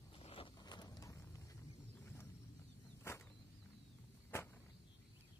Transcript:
(no speech)